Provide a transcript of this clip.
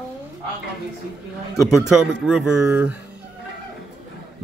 The Potomac River.